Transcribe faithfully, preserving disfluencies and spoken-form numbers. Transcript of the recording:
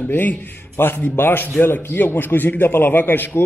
Também, parte de baixo dela aqui, algumas coisinhas que dá para lavar com a escova.